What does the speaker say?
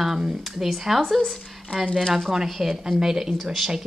these houses, and then I've gone ahead and made it into a shaker.